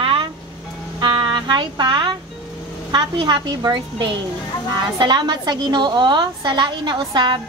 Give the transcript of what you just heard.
Hi pa. Happy happy birthday. Salamat sa Ginoo sa lain na usab.